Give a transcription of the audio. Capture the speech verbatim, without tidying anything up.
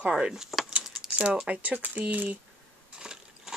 Card. So I took the